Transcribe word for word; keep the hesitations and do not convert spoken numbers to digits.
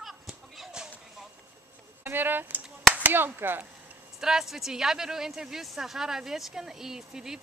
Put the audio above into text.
Камера, съемка. Здравствуйте, я беру интервью с Захар Овечкин и Филипп.